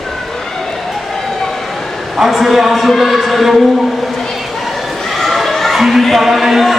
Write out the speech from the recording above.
Accélération d'Alexia Leroux, suivi par Anaïs.